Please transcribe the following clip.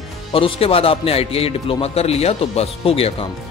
और उसके बाद आपने ITI diploma कर लिया तो बस हो गया काम।